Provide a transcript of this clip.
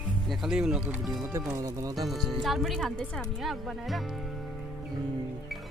यहाँ खालि उनीहरूको भिडियो मात्रै बनाउँदा बनाउँदा म चाहिँ झालमुरी खाँदैछ हामी हो अब बनाएर।